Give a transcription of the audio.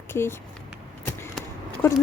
Такий.